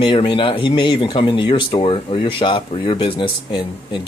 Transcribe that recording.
May or may not. He may even come into your store or your shop or your business and